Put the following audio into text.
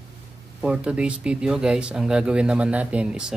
For today's video guys, ang gagawin naman natin is